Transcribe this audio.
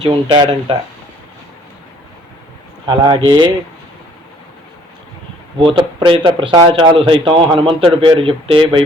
ఉంటాడంట. అలాగే భూతప్రేత పిశాచాలు సైతం హనుమంతుడి పేరు చెప్తే.